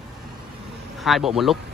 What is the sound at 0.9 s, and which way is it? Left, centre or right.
Speech, centre.